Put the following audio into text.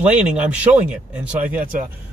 Explaining, I'm showing it. And so I think that's a